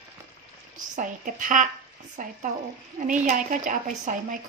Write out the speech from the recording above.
ใส่กระทะใส่เตาอบอันนี้ยายก็จะเอาไปใส่ไมโค